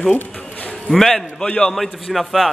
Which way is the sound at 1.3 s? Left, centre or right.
Left.